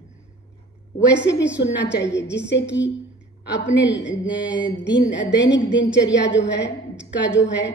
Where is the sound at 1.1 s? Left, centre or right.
Left.